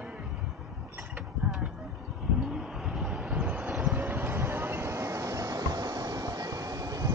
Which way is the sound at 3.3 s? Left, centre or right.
Centre.